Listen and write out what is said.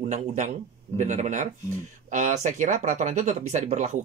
undang-undang benar-benar. Saya kira peraturan itu tetap bisa diberlakukan.